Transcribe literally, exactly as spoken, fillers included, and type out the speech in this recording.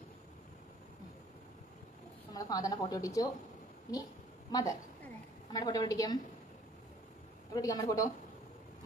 നമ്മൾ ഫാദറിന്റെ ഫോട്ടോ ഒട്ടിച്ചു. ഇനി മദർ, അമ്മയുടെ ഫോട്ടോ ഒട്ടിക്കും. എവിടെ ഒട്ടിക്കും അമ്മയുടെ ഫോട്ടോ?